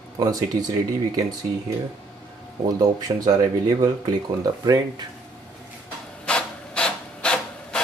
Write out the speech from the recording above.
Once it is ready, we can see here all the options are available. Click on the print.